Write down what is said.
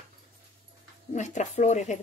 Nuestras flores, ¿verdad?